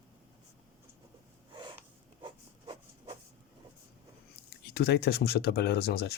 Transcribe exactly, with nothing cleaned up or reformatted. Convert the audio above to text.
I tutaj też muszę tabelę rozwiązać.